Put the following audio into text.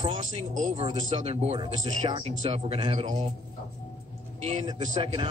Crossing over the southern border. This is shocking stuff. We're going to have it all in the second hour.